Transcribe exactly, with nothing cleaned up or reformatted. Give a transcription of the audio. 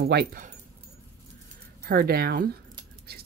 Wipe her down. She's